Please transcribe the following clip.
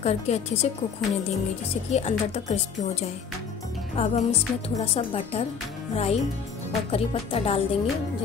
करके अच्छे से कुक होने देंगे, जिससे कि अंदर तक क्रिस्पी हो जाए। अब हम इसमें थोड़ा सा बटर, राई और करी पत्ता डाल देंगे।